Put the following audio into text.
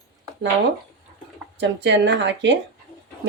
ನಾವು ಚಮಚೆಯನ್ನು ಹಾಕಿ.